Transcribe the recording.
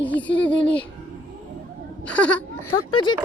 İkisi de deli. Top böcek.